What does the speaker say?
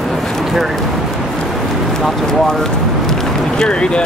Carried lots of water. They carried